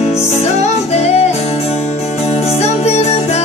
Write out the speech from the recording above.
Something about.